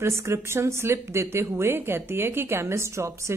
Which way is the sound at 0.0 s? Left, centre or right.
Right.